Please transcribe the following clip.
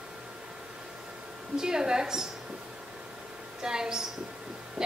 G of x times.